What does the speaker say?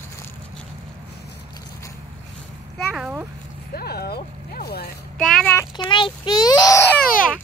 So, now what? Dada, can I see?